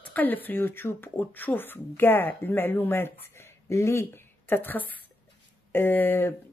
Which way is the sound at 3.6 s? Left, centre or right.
Left.